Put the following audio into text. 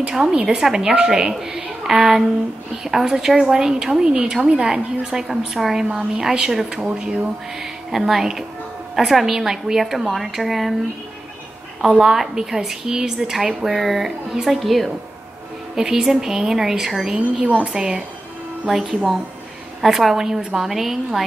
Tell me. This happened yesterday. And I was like, Jerry, why didn't you tell me? You need to tell me that. And he was like, I'm sorry, Mommy. I should have told you. And like, that's what I mean. Like, we have to monitor him a lot because he's the type where he's like you. If he's in pain or he's hurting, he won't say it. Like, he won't. That's why when he was vomiting, like,